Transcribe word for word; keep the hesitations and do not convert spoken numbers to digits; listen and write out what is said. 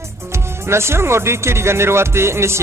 Nacio ng'ondu ikĩriganĩrwo atĩ nĩ.